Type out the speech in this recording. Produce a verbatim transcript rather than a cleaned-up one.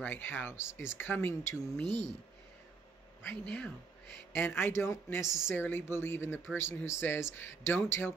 Right house is coming to me right now. And I don't necessarily believe in the person who says, don't tell